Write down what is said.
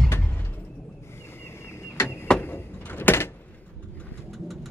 (no speech)